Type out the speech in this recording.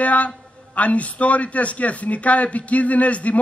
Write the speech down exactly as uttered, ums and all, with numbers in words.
Ανιστόρητες και εθνικά επικίνδυνες δημόσιες.